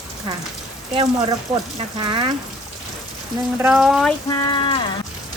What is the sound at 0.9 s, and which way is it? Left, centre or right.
Speech, centre.